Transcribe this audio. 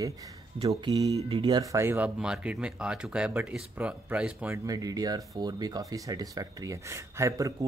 जो कि DDR5 अब मार्केट में आ चुका है, बट इस प्राइस पॉइंट में DDR4 भी काफ़ी सेटिस्फैक्ट्री है। हाइपर।